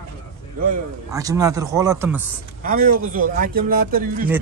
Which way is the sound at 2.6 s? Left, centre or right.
Centre.